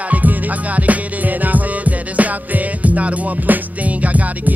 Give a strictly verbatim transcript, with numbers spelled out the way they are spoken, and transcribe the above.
Gotta get it, I gotta get it, and I heard that it's out there. It's not a one place thing, I gotta get.